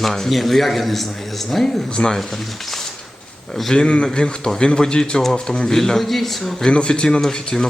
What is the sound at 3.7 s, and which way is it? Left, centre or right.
Speech, left.